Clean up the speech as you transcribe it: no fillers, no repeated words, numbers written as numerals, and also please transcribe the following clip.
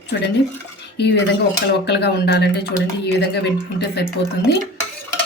చూడండి, ఈ విధంగా ఒక్కలు ఒక్కలుగా ఉండాలంటే చూడండి, ఈ విధంగా పెట్టుకుంటే సరిపోతుంది.